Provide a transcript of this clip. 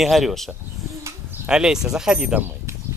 Игореша. Олеся, заходи домой.